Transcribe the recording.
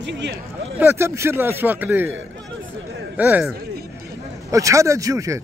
لا تمشي للاسواق لي. إيه شحال هاد الجوج هاد؟